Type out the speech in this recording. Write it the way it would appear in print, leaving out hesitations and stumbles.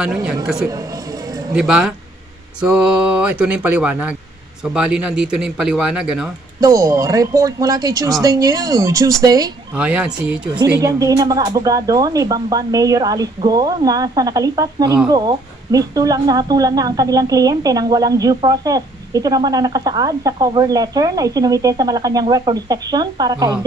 Ano niyan kasi, 'di ba? So, ito na yung paliwanag. So, bali nandito na yung paliwanag, ano? Report mula kay Tuesday News. Tuesday? Ayan, si Tuesday News. Binigyan din ng mga abogado ni Bamban Mayor Alice Guo na sa nakalipas na linggo, mistulang nahatulan na ang kanilang kliyente ng walang due process. Ito naman ang nakasaad sa cover letter na isinumite sa Malacanang Record Section para kay